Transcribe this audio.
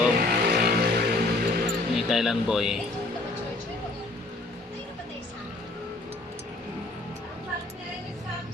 Ni Thailand Boy.